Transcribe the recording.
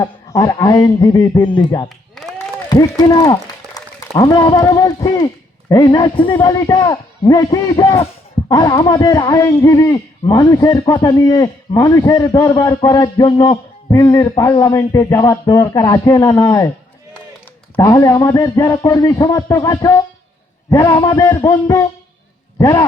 আর আইনজীবী দিল্লি যাক, ঠিক কিনা? আমরা আবারও বলছি, এই নাচনি বালিটা নেচেই যাক, আর আমাদের আইনজীবী মানুষের কথা নিয়ে মানুষের দরবার করার জন্য দিল্লির পার্লামেন্টে যাওয়ার দরকার আছে না নয়? তাহলে আমাদের যারা কর্মী সমর্থক আছো, যারা আমাদের বন্ধু, যারা